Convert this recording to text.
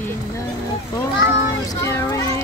The Force.